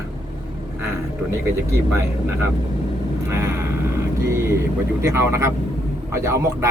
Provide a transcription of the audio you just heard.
ตัวนี้ก็จะกี้ไปนะครับ กี้ไปอยู่ตี้เฮานะครับ เฮาจะเอามอกใด